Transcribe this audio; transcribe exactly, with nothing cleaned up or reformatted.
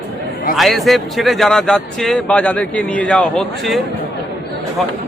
ISF ছেড়ে যারা যাচ্ছে বা যাদেরকে নিয়ে যাওয়া হচ্ছে।